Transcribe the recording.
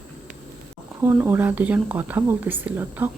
তখন ওরা দুজন কথা বলতেছিল। তখন।